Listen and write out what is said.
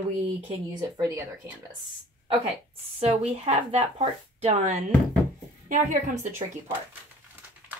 We can use it for the other canvas. Okay, so we have that part done. Now here comes the tricky part.